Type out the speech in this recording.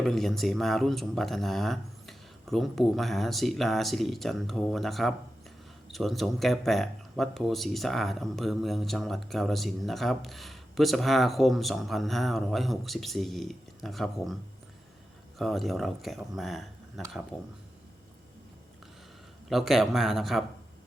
เป็นเหรียญเสมารุ่นสมปรารถนา หลวงปู่มหาศิลาสิริจันโทนะครับ สวนสงฆ์แกแปะ วัดโพสีสะอาดอำเภอเมืองจังหวัดกาฬสินธุ์นะครับ พฤษภาคม 2564 นะครับผม ก็เดี๋ยวเราแกะออกมานะครับผม เราแกะออกมานะครับ